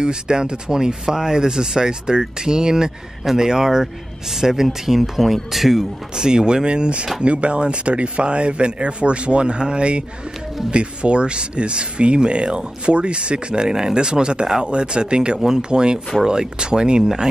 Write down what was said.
Down to 25. This is size 13, and they are 17.2. Let's see, women's New Balance 35 and Air Force One High. The Force is female, $46.99. This one was at the outlets, I think, at one point for like 29.